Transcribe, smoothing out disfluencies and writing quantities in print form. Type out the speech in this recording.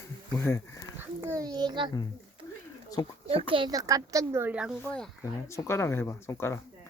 왜? 방금 얘가 이렇게 해서 깜짝 놀란 거야. 그래? 손가락 해봐. 손가락.